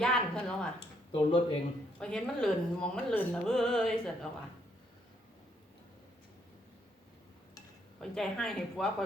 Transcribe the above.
ย่านซั่นแล้วว่ะ ตัวรถเอง ข้อยเห็นมันเลื่อน หม่องมันเลื่อนละเว้ย ซั่นแล้วว่ะ ข้อยใจฮ้ายให้ผัวข้อย